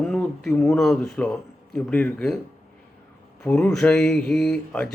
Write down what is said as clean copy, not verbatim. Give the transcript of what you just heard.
93வது ஸ்லோகம் எப்படி இருக்குது? புருஷைஹி.